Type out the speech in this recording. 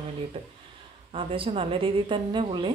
വേണ്ടിയിട്ട്. അത്യാവശ്യം നല്ല രീതിയിൽ തന്നെ പുള്ളി.